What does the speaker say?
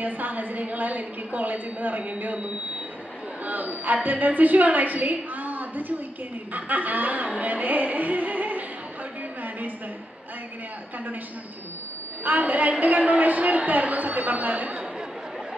സാഹചര്യങ്ങളാൽ എനിക്ക് കോളേജിൽ നിന്ന് ഇറങ്ങേണ്ടി വന്നു. അറ്റൻഡൻസ് ഇഷ്യൂ ആണ് ആക്ച്വലി. ആ, അത് ചോദിക്കാനായിരുന്നു. അങ്ങനെ. How do you manage that? അതെങ്ങനെയാ, കണ്ടോണേഷൻ അടിച്ചിരുന്നു? ആ, രണ്ട് കണ്ടോണേഷൻ എടുത്തായിരുന്നു സത്യം പറഞ്ഞാല്.